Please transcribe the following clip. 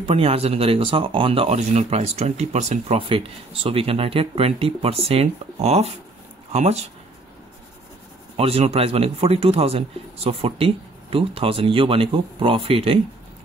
पनि आर्जन गरेको छ on the original price, 20% profit. So we can write here 20% of how much? Original price भनेको 42,000. So 42,000 यो भनेको प्रफिट है।